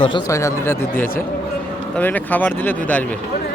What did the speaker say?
দর্শক 6-7 লিটার দুধ দিয়েছে, তবে এটা খাবার দিলে দুধ আসবে।